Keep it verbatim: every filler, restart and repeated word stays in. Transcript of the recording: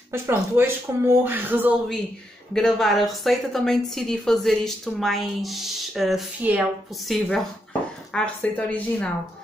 Mas pronto, hoje, como resolvi gravar a receita, também decidi fazer isto mais uh, fiel possível à receita original.